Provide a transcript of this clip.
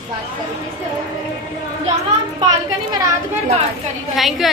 यहाँ बालकनी में रात भर बात करी। Thank you.